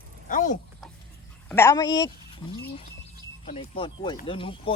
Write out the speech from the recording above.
เอ้า ไปเอามาอีก แผนกป้อนกล้วย เดี๋ยวหนูป้อน